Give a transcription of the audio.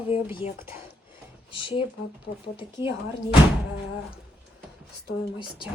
Об'єкт. Ще по такій гарній стоїмості.